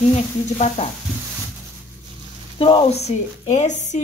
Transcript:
Aqui de batata. Trouxe esse